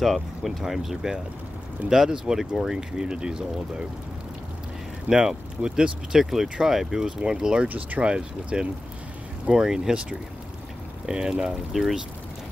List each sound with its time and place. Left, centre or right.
0.0 s speech: centre
3.0 s speech: centre
5.1 s speech: centre
7.6 s speech: right
8.0 s speech: centre
11.7 s speech: centre